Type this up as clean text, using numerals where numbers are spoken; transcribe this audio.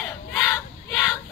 No.